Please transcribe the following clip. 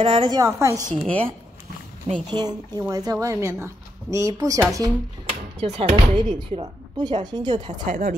来了就要换鞋，每天因为在外面呢，你不小心就踩到水里去了，不小心就踩到。